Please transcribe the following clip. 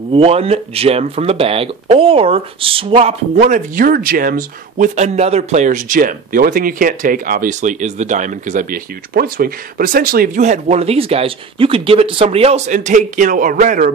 one gem from the bag or swap one of your gems with another player's gem. The only thing you can't take, obviously, is the diamond, because that'd be a huge point swing. But essentially, if you had one of these guys, you could give it to somebody else and take, you know, a red or a